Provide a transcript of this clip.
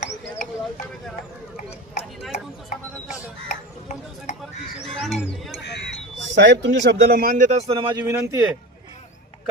आणि नाही तुमचं समाधान झालं तर 2 दिवसांनी परत ही शिडी राहणार नाही, या ना खाली. साहेब, तुमच्या शब्दाला मान देत असताना माझी विनंती आहे.